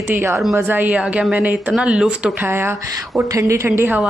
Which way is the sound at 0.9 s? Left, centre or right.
Right.